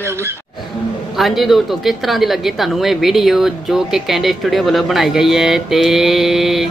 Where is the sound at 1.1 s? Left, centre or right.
Centre.